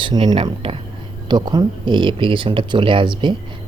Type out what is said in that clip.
নামটা, তখন এই অ্যাপ্লিকেশনটা চলে আসবে।